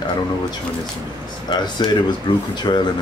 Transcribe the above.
I don't know which one this one is. I said it was blue Contrail and